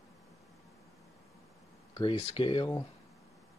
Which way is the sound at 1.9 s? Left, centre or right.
Centre.